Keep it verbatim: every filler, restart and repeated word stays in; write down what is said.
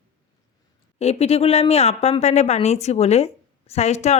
এই পিঠেগুলো আমি আপ্পাম প্যানে বানিয়েছি বলে সাইজটা।